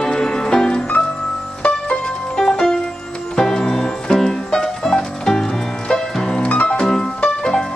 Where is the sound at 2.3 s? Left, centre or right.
Centre.